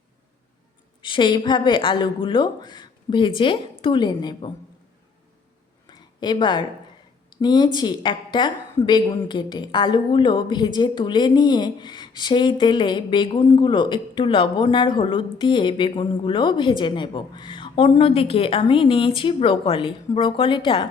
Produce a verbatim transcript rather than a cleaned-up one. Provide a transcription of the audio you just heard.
সেইভাবে আলুগুলো ভেজে তুলে নেব। এবার নিয়েছি একটা বেগুন কেটে। আলুগুলো ভেজে তুলে নিয়ে সেই তেলে বেগুনগুলো একটু লবণ আর হলুদ দিয়ে বেগুনগুলো ভেজে নেব। অন্যদিকে আমি নিয়েছি ব্রোকলি। ব্রোকলিটা।